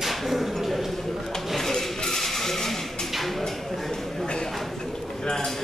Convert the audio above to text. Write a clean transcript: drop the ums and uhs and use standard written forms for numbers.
Grande.